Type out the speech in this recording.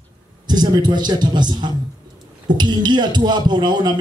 Sisi ametuachia tabasamu. Ukiingia tu hapa unaona.